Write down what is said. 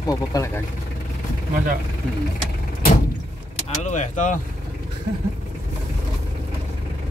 Apa-apa lah, Kang. Masa? Halo ya toh.